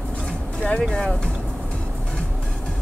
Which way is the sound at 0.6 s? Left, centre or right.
Centre.